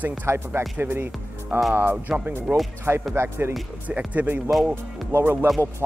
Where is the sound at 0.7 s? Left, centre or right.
Right.